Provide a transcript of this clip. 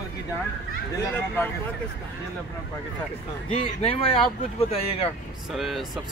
की जान, दिल अपना पाकिस्तान, दिल अपना पाकिस्तान। जी नहीं भाई, आप कुछ बताइएगा। सर, सबसे।